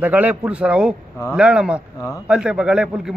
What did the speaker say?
د ګړې پل سره و لاړم، هلته په ګړې پل کې.